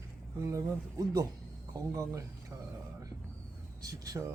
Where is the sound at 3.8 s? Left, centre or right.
Right.